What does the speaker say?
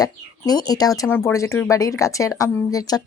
চাটনি। এটা হচ্ছে আমার বড় জেঠুর বাড়ির গাছের আমের চাটনি।